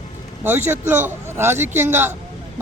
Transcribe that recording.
భవిష్యత్తులో రాజకీయంగా.